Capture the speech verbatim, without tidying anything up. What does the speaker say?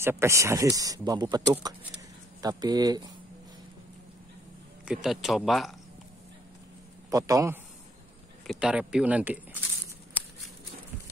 Spesialis bambu petuk, tapi kita coba potong, kita review nanti.